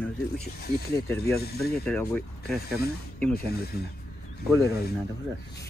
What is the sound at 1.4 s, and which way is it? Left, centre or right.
Speech, left.